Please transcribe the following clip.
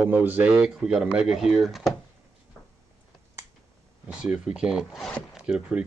Mosaic. We got a mega here. Let's see if we can't get a pretty